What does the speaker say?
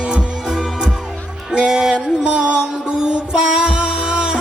แหงนมองดูฟ้า